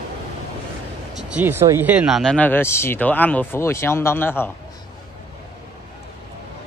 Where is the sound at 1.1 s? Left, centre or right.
Centre.